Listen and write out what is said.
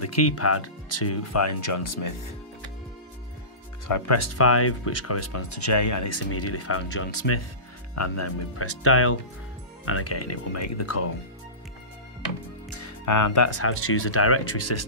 The keypad to find John Smith. So I pressed 5, which corresponds to J, and it's immediately found John Smith, and then we press dial, and again it will make the call. And that's how to use the directory system.